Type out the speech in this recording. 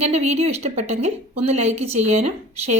എന്റെ വീഡിയോ ഇഷ്ടപ്പെട്ടെങ്കിൽ ഒന്ന് ലൈക്ക് ചെയ്യാനും ഷെയർ.